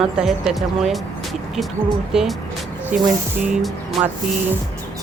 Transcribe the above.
आहेत, त्याच्यामुळे इतकी धूळ उडते, सिमेंटची माती.